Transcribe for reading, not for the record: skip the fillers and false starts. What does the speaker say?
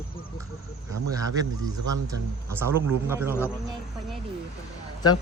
หามือหาเว้นดีๆสักวันจังเอาเสาลงหลุมครับพี่น้องครับ พ่อใหญ่ดี จัง